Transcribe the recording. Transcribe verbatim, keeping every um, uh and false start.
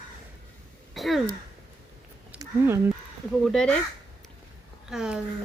അപ്പോൾ കൂട്ടുകാരെ.